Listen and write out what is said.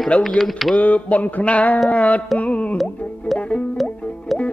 ត្រូវយើងធ្វើបុណ្យខ្នាត។